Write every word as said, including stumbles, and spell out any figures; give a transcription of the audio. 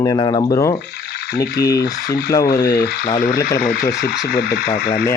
நாங்கள் நம்புகிறோம். இன்றைக்கி சிம்பிளாக ஒரு நாலு உருளைக்கிழங்கு வச்சு ஒரு சிப்ஸ் போட்டு பார்க்கலாமே.